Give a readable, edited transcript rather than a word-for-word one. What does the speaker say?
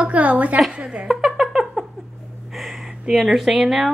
Cocoa without sugar. Do you understand now?